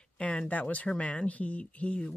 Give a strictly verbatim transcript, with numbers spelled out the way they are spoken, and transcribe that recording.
And that was her man. He, he.